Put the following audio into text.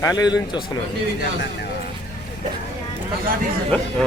College నుంచి వస్తున్నాను.